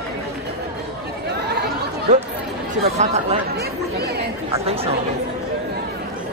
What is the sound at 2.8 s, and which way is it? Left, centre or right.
Speech, right.